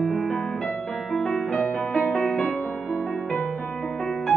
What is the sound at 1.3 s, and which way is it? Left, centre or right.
Music, left.